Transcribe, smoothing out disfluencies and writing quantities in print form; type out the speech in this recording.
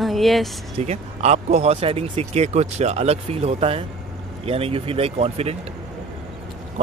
Yes. ठीक है, आपको हॉर्स राइडिंग सीख के कुछ अलग फील होता है, यानी you feel very confident?